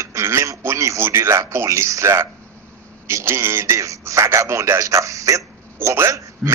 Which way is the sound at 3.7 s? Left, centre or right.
Right.